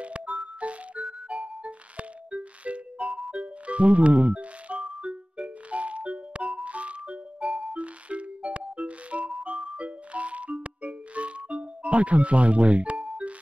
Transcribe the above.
Woohoo! I can fly away.